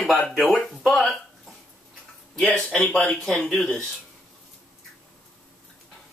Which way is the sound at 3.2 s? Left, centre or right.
Centre.